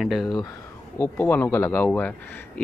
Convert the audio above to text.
And Oppo वालों का लगा हुआ है।